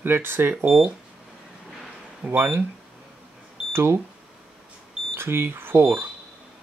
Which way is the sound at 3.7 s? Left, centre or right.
Right.